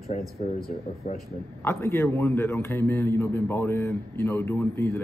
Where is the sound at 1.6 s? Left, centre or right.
Centre.